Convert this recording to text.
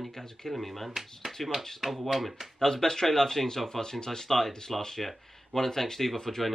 You guys are killing me, man. It's too much. It's overwhelming. That was the best trailer I've seen so far since I started this last year. I want to thank Steve for joining.